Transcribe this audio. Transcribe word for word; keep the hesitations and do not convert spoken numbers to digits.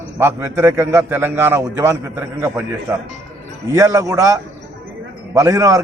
మాకు వ్యతిరేకంగా, తెలంగాణ ఉద్యమానికి వ్యతిరేకంగా పనిచేస్తారు. ఇవాళ కూడా బలహీన వర్గ.